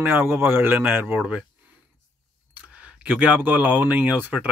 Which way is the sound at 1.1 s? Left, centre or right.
Centre.